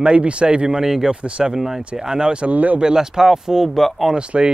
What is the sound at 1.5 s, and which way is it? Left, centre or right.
Speech, centre.